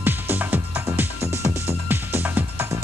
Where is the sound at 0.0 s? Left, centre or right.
Right.